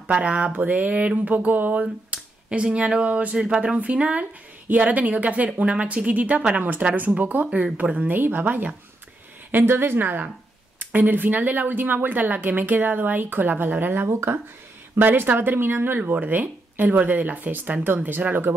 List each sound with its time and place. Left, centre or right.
0.0 s a woman's voice: right
8.1 s speech: right
14.0 s speech: right